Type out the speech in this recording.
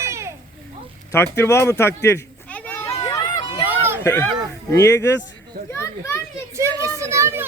Takdir var mı takdir? Evet. Yok. Niye kız? Yok, ben çünkü sınav yok.